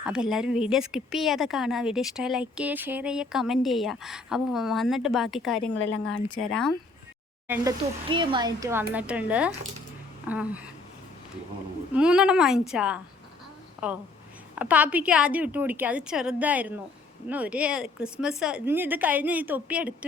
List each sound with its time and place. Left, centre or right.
0.0 s speech: centre
5.7 s a woman's voice: left
6.1 s speech: centre
11.9 s a woman's voice: centre